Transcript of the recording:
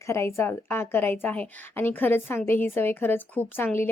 करायचा आहे. आणि खरंच सांगते, ही सवय खरंच खूप चांगली.